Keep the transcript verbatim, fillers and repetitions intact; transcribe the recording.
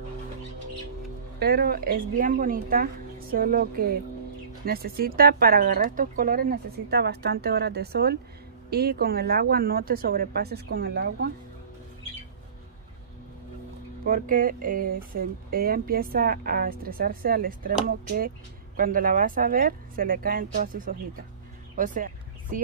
Pero es bien bonita, solo que necesita, para agarrar estos colores necesita bastante horas de sol, y con el agua no te sobrepases con el agua, porque eh, se, ella empieza a estresarse al extremo que cuando la vas a ver se le caen todas sus hojitas. O sea, si